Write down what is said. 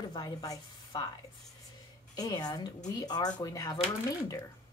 Divided by 5. And we are going to have a remainder.